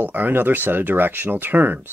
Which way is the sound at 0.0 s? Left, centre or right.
Right.